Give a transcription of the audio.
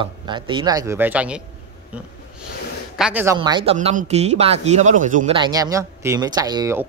Đấy, tí này gửi về cho anh ấy. Các cái dòng máy tầm 5 kg, 3 kg nó bắt đầu phải dùng cái này anh em nhá, thì mới chạy ok.